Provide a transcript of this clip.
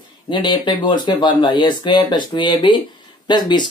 ఎందుకంటే A plus B whole square formula a square plus 2ab plus b.